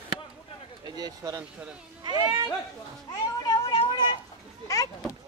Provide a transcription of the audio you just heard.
এই যে সরেন সরেন।